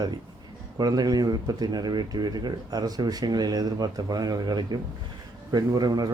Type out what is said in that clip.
குழந்தைகளின் விருப்பத்தை நிறைவேற்றுவீர்கள். அரசு விஷயங்களில் எதிர்பார்த்த பலன்கள் கிடைக்கும். பெண் உறவினர்கள்.